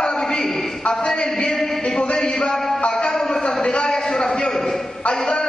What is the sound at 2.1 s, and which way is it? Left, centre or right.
Speech, centre.